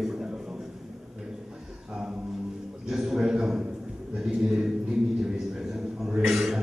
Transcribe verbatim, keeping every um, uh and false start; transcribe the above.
Um, just to welcome the dignitaries present, Honorable.